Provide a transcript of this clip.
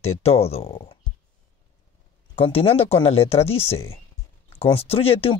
De todo. Continuando con la letra dice: constrúyete un